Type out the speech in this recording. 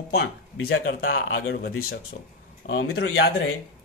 પણ બીજા કરતાં આગળ વધી શકશો. મિત્રો, યાદ રહે.